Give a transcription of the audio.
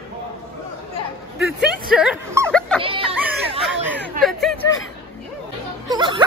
The teacher. The teacher.